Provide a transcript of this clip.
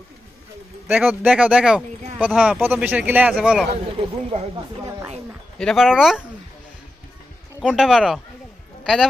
দেখো দেখাও দেখাও, প্রথম বিষয় কি লেখা আছে বলো। এটা পারো না? কোনটা পারো? কায়দা।